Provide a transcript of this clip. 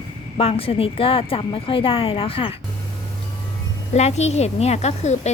บางชนิดก็จำไม่ค่อยได้แล้วค่ะ และที่เห็นเนี่ยก็คือเป็น